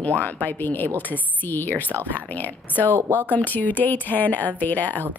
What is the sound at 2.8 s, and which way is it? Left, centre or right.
Speech, right.